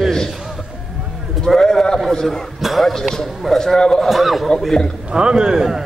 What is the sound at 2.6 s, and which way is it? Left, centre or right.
A man's voice, centre.